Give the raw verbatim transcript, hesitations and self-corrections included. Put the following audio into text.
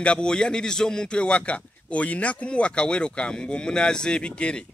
Nga bw'oyaniriza omuntu ewaka, oyina kumuwa ka welcome ng'omunaaza ebigere.